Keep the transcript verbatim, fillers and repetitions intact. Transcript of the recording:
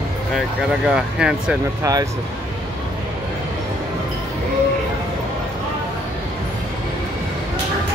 All right, gotta go hand sanitizer.